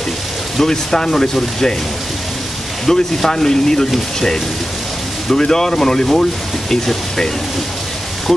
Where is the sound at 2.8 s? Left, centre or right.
Centre.